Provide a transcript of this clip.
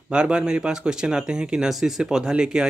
बार बार मेरे पास क्वेश्चन आते हैं कि नर्सरी से पौधा लेके आए।